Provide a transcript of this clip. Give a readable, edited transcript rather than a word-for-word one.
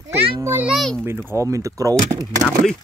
មានទឹកក្រមានទឹកក្រូចឡាំប៉ូលីស។